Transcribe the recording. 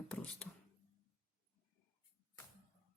Просто.